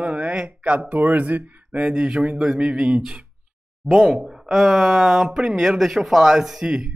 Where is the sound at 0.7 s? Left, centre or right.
Right.